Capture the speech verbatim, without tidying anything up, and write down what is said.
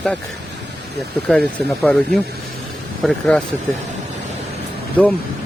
Так, як то кажеться, на пару днів прикрасити дом.